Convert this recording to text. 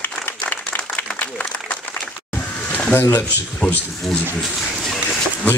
Najlepszych polskich muzyków.